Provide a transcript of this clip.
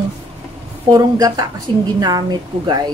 Purong gata kasing ginamit ko, guys.